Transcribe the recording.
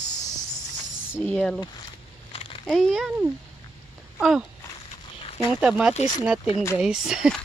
Yellow. Ayan. Oh. Yung kamatis natin, guys.